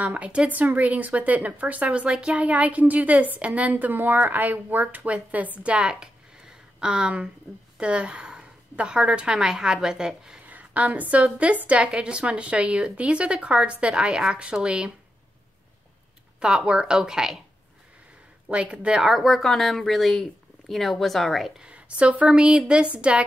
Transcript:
I did some readings with it, and at first I was like, yeah, I can do this. And then the more I worked with this deck, the harder time I had with it. So this deck, I just wanted to show you, these are the cards that I actually thought were okay. Like the artwork on them really, you know, was all right. So for me, this deck